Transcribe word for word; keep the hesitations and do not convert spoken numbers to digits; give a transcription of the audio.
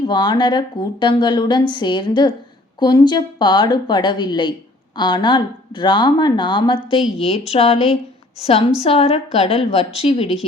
வானரக் கூட்டங்களுடன் சேர்ந்து கொஞ்சப் பாடுபடவில்லை. ஆனால் ராம நாமத்தை ஏற்றாலே சம்சாரக் கடல் வற்றி விடுகிறது.